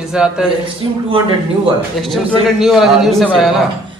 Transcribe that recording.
जैसे आता है एक्सट्रीम 200 न्यू वाला। एक्सट्रीम 200 न्यू वाला जो न्यू से आया ना।